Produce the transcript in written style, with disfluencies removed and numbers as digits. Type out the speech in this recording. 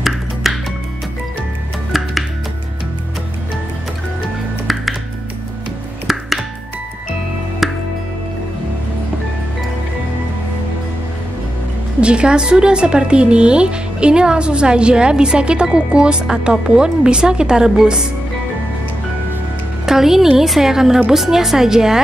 Jika sudah seperti ini langsung saja bisa kita kukus ataupun bisa kita rebus. Kali ini saya akan merebusnya saja.